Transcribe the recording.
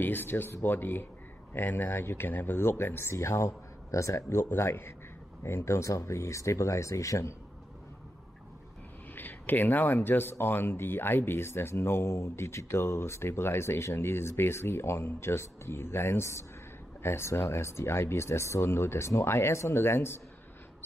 It's just the body, and you can have a look and see how does that look like in terms of the stabilization. Okay, now I'm just on the IBIS. There's no digital stabilization. This is basically on just the lens as well as the IBIS. There's no IS on the lens.